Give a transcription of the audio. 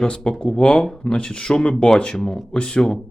Розпакував. Значить, що ми бачимо? Ось о.